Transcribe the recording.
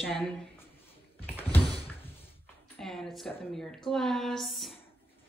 And it's got the mirrored glass.